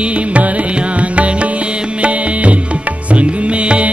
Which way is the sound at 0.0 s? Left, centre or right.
Right.